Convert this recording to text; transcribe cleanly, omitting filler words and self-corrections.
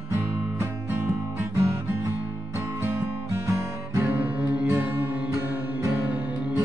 Yeah.